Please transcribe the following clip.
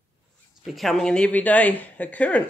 It's becoming an everyday occurrence.